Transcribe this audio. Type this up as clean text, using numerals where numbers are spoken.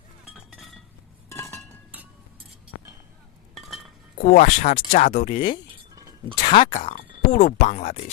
কুয়াশার চাদরে ঢাকা পুরো বাংলাদেশ।